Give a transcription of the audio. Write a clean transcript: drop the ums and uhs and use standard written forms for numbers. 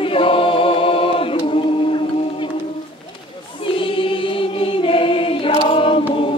Sinine yağmur.